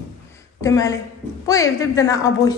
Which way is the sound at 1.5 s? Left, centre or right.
Centre.